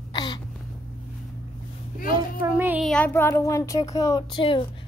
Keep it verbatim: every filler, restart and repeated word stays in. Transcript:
Wait for me, I brought a winter coat too.